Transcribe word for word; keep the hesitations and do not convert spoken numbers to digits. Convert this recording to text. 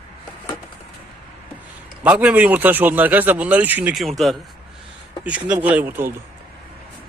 Bakmayın böyle yumurtanın şu olduğuna arkadaşlar. Bunlar üç günlük yumurtalar. üç günde bu kadar yumurta oldu.